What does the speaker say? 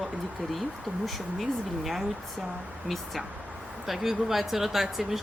Лікарів, тому що в них звільняються місця. Так, відбувається ротація між.